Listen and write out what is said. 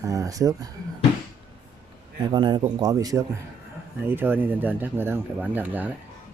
Xước. Đây, con này nó cũng có bị xước này. Đấy, ít hơn nhưng dần dần chắc người ta cũng phải bán giảm giá đấy.